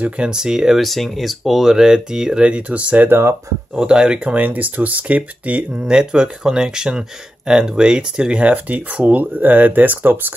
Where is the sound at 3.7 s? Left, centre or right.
Centre.